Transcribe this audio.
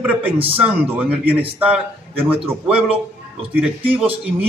Pensando en el bienestar de nuestro pueblo, los directivos y